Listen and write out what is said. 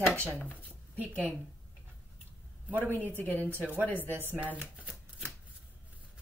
Protection. Peep game. What do we need to get into? What is this, man?